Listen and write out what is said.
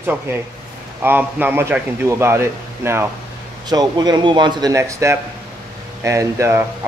It's okay. Not much I can do about it now. So we're going to move on to the next step, and I